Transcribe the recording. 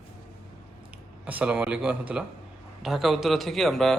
আসসালামু আলাইকুম রহমতুল্লাহ। ঢাকা উত্তরা থেকে আমরা